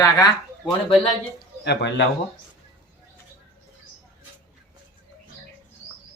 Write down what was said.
કાકા. કોને ભરી લાવજે. એ ભરી લાવો.